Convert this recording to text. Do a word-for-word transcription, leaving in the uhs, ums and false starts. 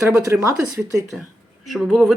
Треба тримати, світити, щоб було видно.